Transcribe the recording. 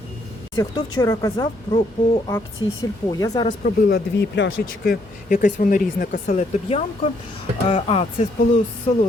Хто вчора казав по акції Сільпо? Я зараз пробила дві пляшечки, якесь воно різне, касалето Б'янко. А, це.